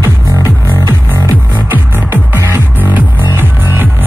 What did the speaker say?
(no speech)